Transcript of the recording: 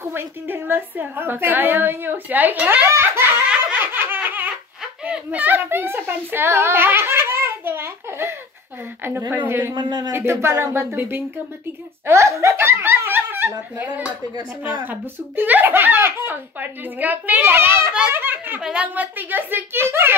Ko maintindihan ang lasa. Oh, Baka ayaw nyo. Siya. Masarap yun sa pansit. Oo. Diba? Di ba? Ano pa yun? Tikman na natin. Ito parang bato. Bibingka matigas. Lahat na lang matigas na. Nakakabusog din. Pang partners kape, walang matigas sa kitchen.